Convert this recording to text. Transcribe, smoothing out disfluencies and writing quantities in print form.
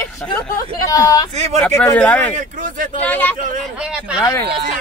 No. Sí, porque cuando iba en el cruce todavía volteó a ver.